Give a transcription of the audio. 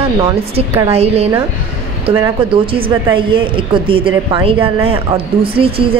Non stick कढ़ाई लेना। तो मैंने आपको दो चीज़ बताई है, एक को धीरे धीरे पानी डालना है और दूसरी चीज़ है।